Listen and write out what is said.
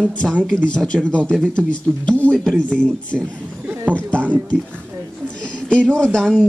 Anche di sacerdoti, avete visto due presenze importanti e loro danno.